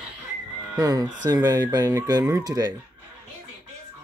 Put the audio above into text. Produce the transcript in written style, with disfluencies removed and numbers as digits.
Seems everybody in a good mood today.